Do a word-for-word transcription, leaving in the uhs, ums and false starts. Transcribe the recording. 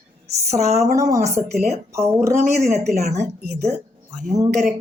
ശ്രാവണ മാസത്തിലെ പൗർണമി ദിനത്തിലാണ് ഇത് ഭയങ്കര.